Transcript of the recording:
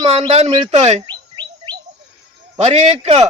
मानधन मिळतंय. बारीक.